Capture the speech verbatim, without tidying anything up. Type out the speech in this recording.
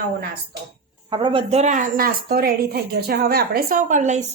નવો નાસ્તો. આપણો બધો નાસ્તો રેડી થઈ ગયો છે. હવે આપણે સર્વ કરી લઈશું.